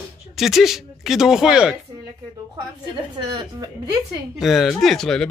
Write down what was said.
تيتيش كيدوخو ياك؟ الا كيدوخو. عرفتي درت بديتي؟ آه بديت والله.